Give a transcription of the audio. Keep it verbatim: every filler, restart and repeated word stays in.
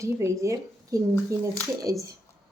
এই যে কিনেছি, এই যে।